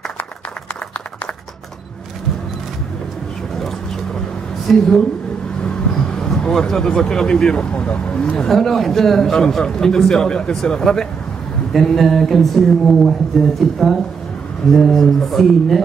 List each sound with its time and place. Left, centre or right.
3.5 s vehicle: centre
4.6 s a man's voice: centre
5.6 s vehicle: centre
6.7 s a man's voice: centre
8.5 s a man's voice: centre